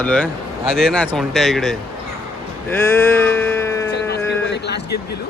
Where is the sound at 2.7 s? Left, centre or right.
Centre.